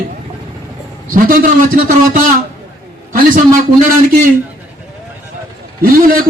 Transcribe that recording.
స్వతంత్రం వచ్చిన తర్వాత కనీసం మాకు ఉండడానికి ఇల్లు లేకుండా.